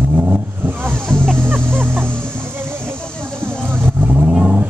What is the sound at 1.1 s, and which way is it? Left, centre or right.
Vehicle, centre.